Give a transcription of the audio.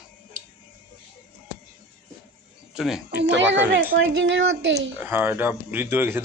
বুঝছো নি? পিঠটা বাঁকা হয়ে গেছে। কয়েকদিনের মধ্যে। হ্যাঁ, এটা বৃদ্ধ হয়ে গেছে।